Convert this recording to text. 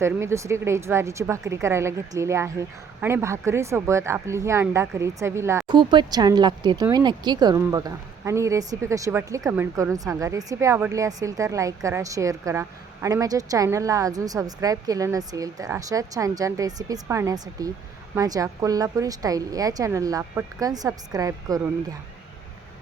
तर मी दुसरीकडे ज्वारीची भाकरी करायला घेतलेली आहे आणि भाकरीसोबत आपली ही अंडा करी चवीला खूपच छान लागते. तुम्ही नक्की करून बघा आणि रेसिपी कशी वाटली कमेंट करून सांगा. रेसिपी आवडली असेल तर लाईक करा, शेअर करा आणि माझ्या चॅनलला अजून सबस्क्राईब केलं नसेल तर अशाच छान छान रेसिपीज पाहण्यासाठी माझ्या कोल्हापुरी स्टाईल या चॅनलला पटकन सबस्क्राईब करून घ्या.